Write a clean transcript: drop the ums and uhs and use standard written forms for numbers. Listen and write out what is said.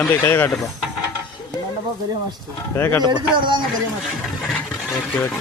தம்பி கையை காட்டுப்பா. என்னப்பா பெரிய மாஸ்டர். கையை காட்டுப்பா. எடுக்கிறவர் தாங்க பெரிய master. Okay okay.